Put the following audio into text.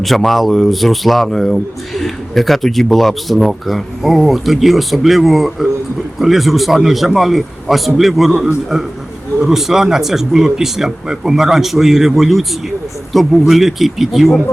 Джамалою, з Русланою? Яка тоді була обстановка? О, тоді особливо, коли з Русланою Джамалою, особливо Руслана, це ж було після помаранчевої революції, то був великий підйом.